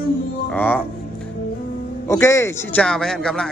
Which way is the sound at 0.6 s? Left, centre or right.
Centre.